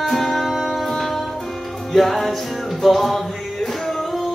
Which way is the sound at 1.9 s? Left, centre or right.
Centre.